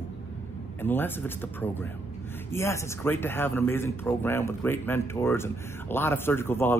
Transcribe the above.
and less of it's the program. Yes, it's great to have an amazing program with great mentors and a lot of surgical volume.